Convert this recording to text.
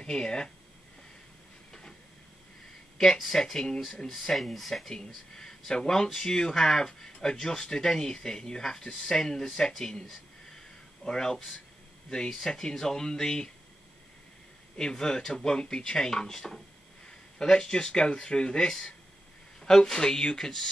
Here, get settings and send settings. So once you have adjusted anything, you have to send the settings, or else the settings on the inverter won't be changed. So let's just go through this. Hopefully you could